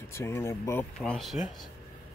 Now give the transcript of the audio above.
Continuing the buff process.